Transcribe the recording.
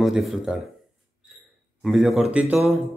Disfrutar. Un vídeo cortito.